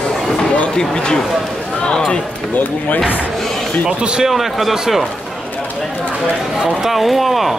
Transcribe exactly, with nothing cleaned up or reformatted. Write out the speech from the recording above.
Olha quem pediu. Ah. Logo mais. Falta o seu, né? Cadê o seu? Falta um, olha lá, ó.